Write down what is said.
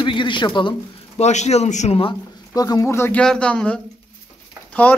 Bir giriş yapalım. Başlayalım sunuma. Bakın burada gerdanlı. Tarih.